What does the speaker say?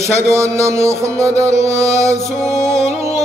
أشهد أن محمدا رسول.